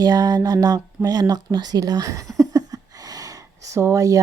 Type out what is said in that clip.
Ayan, anak, may anak na sila. So, ayan.